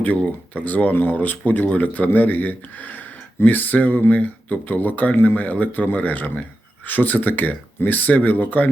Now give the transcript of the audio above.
Так званого розподілу електроенергії місцевими, тобто локальними електромережами. Що це таке? Місцеві локальні.